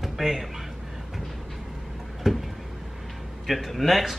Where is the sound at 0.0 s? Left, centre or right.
Centre.